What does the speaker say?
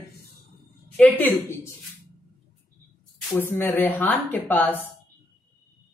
80 rupees, उसमें रेहान के पास।